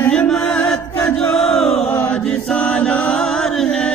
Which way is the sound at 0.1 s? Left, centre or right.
Centre.